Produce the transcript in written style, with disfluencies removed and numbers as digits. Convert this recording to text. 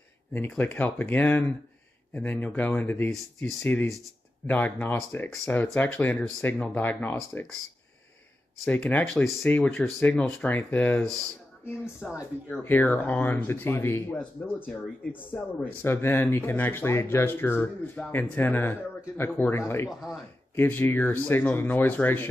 And then you click help again, and then you'll go into these, you see these diagnostics. So it's actually under signal diagnostics. So you can actually see what your signal strength is Inside the airport, here on the TV. So then you can actually adjust your antenna accordingly. Gives you your signal to noise ratio.